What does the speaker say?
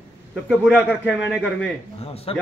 सबके बुरा कर रखे हैं मैंने घर में। हाँ, सब।